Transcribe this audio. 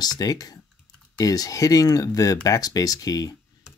Mistake is hitting the backspace key.